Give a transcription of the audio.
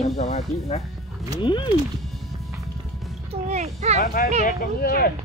ทำสมาธินะ ไปเด็กตรงนี้เลย